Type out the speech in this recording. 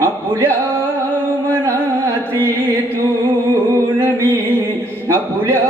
आपुल्या मनाची तून मी आपुल्या.